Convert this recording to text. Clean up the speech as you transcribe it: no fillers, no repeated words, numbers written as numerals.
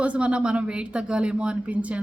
కోసమన్నా మనం వెయిట్ తగ్గాలేమో అనిపించే.